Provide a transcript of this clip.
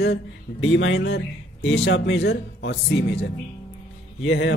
D minor, A sharp major और सी major. ये है।